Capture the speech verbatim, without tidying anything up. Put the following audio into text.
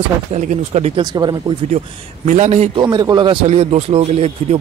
Search किया, लेकिन उसका डिटेल्स के बारे में कोई वीडियो मिला नहीं। तो मेरे को लगा चलिए दोस्त लोगों के लिए एक वीडियो।